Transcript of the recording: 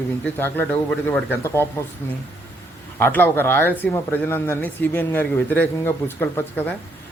చూపించి చాక్లెట్ ఇవ్వబడితే వాడికి ఎంత కోపం వస్తుంది? అట్లా ఒక రాయలసీమ ప్రజలందరినీ సిబిఎన్ గారికి వ్యతిరేకంగా పుచ్చుకల్పచ్చు కదా.